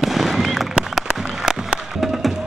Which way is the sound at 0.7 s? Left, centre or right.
Centre.